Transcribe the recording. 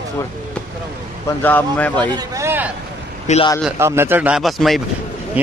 पंजाब में भाई। फिलहाल हमने चढ़ना है बस में।